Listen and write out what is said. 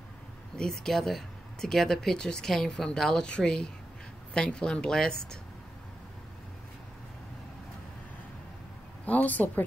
These gather together pictures came from Dollar Tree, Thankful and Blessed. I also purchased.